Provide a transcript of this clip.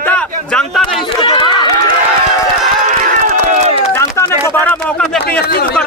जनता ने इसको दोबारा, जनता ने दोबारा मौका देके ये सिद्ध कर।